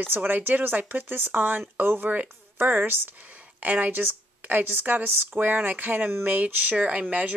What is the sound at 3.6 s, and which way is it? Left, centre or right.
Speech, right.